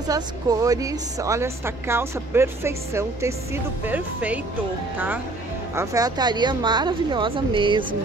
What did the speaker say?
As cores, olha esta calça, perfeição, tecido perfeito, tá? A alfaiataria maravilhosa mesmo.